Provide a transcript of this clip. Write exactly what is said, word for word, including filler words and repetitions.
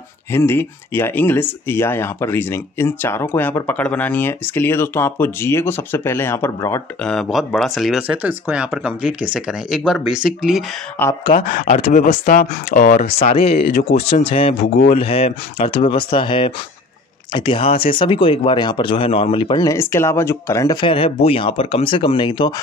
हिंदी या इंग्लिश या यहाँ पर रीजनिंग, इन चारों को यहाँ पर पकड़ बनानी है। इसके लिए दोस्तों आपको जीए को सबसे पहले यहाँ पर ब्रॉड बहुत बड़ा सिलेबस है तो इसको यहाँ पर कंप्लीट कैसे करें, एक बार बेसिकली आपका अर्थव्यवस्था और सारे जो क्वेश्चंस हैं, भूगोल है, अर्थव्यवस्था है, इतिहास है, सभी को एक बार यहाँ पर जो है नॉर्मली पढ़ लें। इसके अलावा जो करंट अफेयर है वो यहाँ पर कम से कम नहीं तो।